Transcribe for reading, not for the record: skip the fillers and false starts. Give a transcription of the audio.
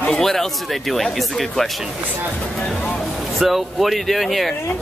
But what else are they doing is the good question. So, what are you doing here?